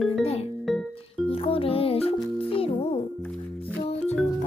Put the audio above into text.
있는데 이거를 속지로 써줄까?